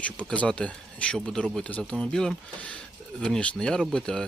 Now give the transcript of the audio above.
Хочу показати, що буду робити з автомобілем. Верніше, не я робити, а